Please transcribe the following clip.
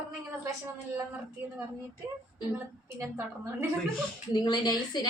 ഇങ്ങനെ റിലേഷൻ ഒന്നും ഇല്ല, നിർത്തിയെന്ന് പറഞ്ഞിട്ട് ഞങ്ങള് പിന്നെ തുടർന്നുകൊണ്ടിരുന്നു. നിങ്ങൾ നൈസ്.